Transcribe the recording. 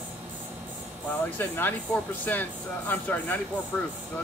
Wow, like I said, 94%, I'm sorry, 94 proof. So